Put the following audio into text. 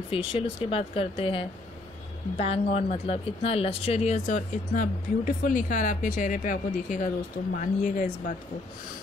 Facial उसके बाद करते हैं, बैंग ऑन, मतलब इतना लस्चरियस और इतना ब्यूटीफुल निखार आपके चेहरे पे आपको दिखेगा दोस्तों, मानिएगा इस बात को।